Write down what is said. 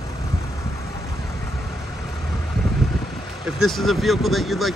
If this is a vehicle that you'd like